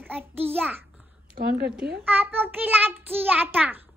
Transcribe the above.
करती है। कौन करती है? आपको खिला किया था।